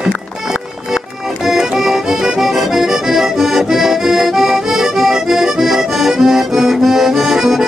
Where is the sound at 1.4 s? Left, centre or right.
Centre.